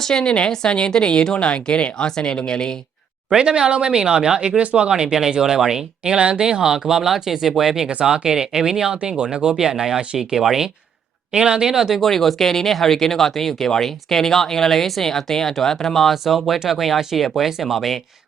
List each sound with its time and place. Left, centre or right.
0.1 s a woman's voice: left
3.3 s speech: right
4.4 s speech: right
4.9 s speech: right
6.4 s speech: centre
7.0 s speech: centre
9.1 s speech: right
9.6 s speech: centre
11.3 s speech: right; by 12.0 s centre
12.0 s speech: centre
16.1 s speech: centre